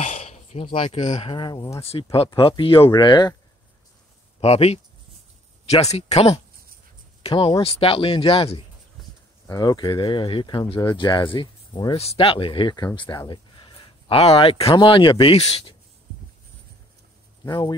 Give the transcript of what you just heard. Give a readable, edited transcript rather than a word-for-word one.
Feels like, all right, well, I see Puppy over there. Puppy. Jesse, come on. Come on, where's Stoutley and Jazzy? Okay, there, here comes Jazzy. Where's Stoutley? Here comes Stoutley. All right, come on, you beast. No, we